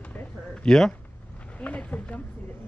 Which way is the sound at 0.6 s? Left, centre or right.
Centre.